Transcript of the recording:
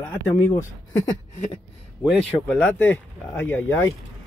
Chocolate, amigos. Huele chocolate. Ay, ay, ay.